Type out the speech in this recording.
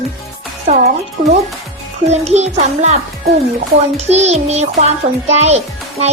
2. กรุ๊ปพื้นที่สำหรับกลุ่มคนที่มีความสนใจใน